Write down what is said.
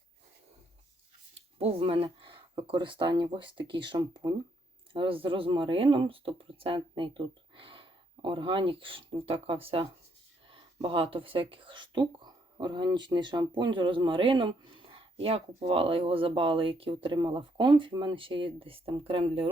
Був в мене в використанні ось такий шампунь з розмарином, 100% тут органік, така вся, багато всяких штук. Органічний шампунь з розмарином. Я купувала його за бали, які отримала в Комфі. У мене ще є десь там крем для